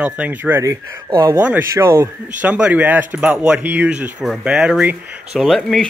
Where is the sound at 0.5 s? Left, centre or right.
Right.